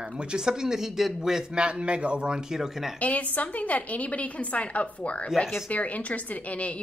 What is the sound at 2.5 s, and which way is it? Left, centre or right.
Speech, centre.